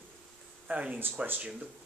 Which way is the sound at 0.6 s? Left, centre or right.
Right.